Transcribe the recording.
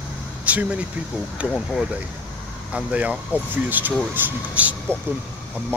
Too many people go on holiday and they are obvious tourists. You can spot them a mile.